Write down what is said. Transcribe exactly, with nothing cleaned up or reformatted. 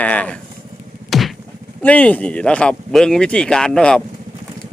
นี่นะครับ เบิ่งวิธีการนะครับ